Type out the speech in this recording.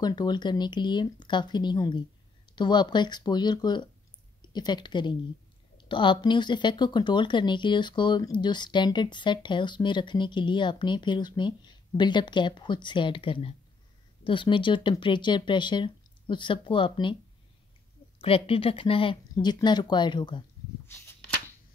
Control करने के लिए काफ़ी नहीं होंगी, तो वो आपका एक्सपोजर को इफ़ेक्ट करेंगी। तो आपने उस इफ़ेक्ट को कंट्रोल करने के लिए उसको जो स्टैंडर्ड सेट है उसमें रखने के लिए आपने फिर उसमें बिल्डअप कैप खुद से ऐड करना है। तो उसमें जो टेम्परेचर, प्रेशर, उस सबको आपने करेक्टेड रखना है जितना रिक्वायर्ड होगा।